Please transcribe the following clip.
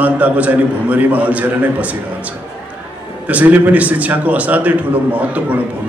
समानताको चाहिँ नि भुमरीमा अल्झेर नै बसिरहन्छ। त्यसैले पनि शिक्षाको असाध्यै ठुलो महत्त्वपूर्ण भूमिका।